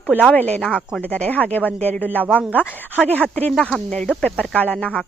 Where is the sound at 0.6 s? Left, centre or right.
Centre.